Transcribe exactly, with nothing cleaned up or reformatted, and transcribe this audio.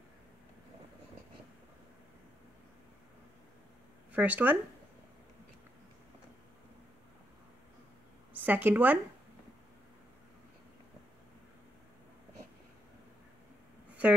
First one, second one, third.